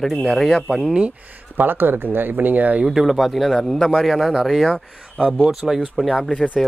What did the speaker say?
Already நிறையா பண்ணி பழக்கம் இருக்குங்க. இப்போ நீங்கள் யூடியூப்பில் பார்த்தீங்கன்னா இந்த மாதிரியான நிறையா போர்ட்ஸ்லாம் யூஸ் பண்ணி ஆம்ப்ளிஃபையர் செய்கிற.